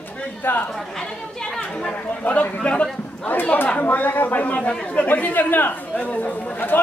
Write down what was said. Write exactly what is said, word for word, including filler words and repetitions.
ওই দেখ না।